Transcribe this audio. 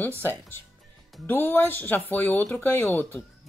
1, 7. Duas já foi outro canhoto.